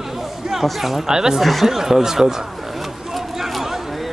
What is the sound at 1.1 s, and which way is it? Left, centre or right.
Speech, centre.